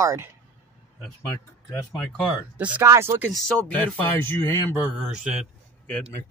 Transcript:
That's my card. The sky's looking so beautiful. That buys you hamburgers at McDonald's.